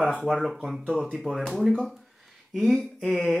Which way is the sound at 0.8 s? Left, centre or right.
Centre.